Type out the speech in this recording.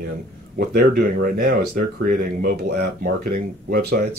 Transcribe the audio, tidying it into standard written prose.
And what they're doing right now is they're creating mobile app marketing websites.